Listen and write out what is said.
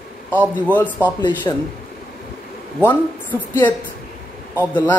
of the world's population, 1/50th of the land.